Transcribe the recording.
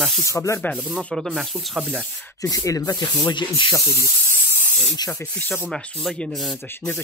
Məhsul çıxa bilər? Bəli, bundan sonra da məhsul çıxa bilər. Çünki elm və texnologiya inkişaf edir. İnkişaf etdikcə bu məhsullar yenilənəcək. Necə